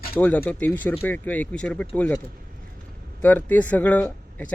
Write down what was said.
Toll जातो, 2300 रुपये किंवा 2100 रुपये टोल जातो. तर ते सगळं याच्या.